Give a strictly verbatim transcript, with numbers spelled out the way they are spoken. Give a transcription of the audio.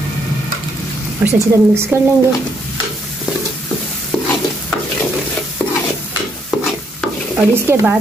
और इसे अच्छी तरह मिक्स कर लेंगे। और इसके बाद।